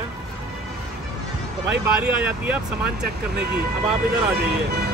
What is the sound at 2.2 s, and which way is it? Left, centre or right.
Speech, centre.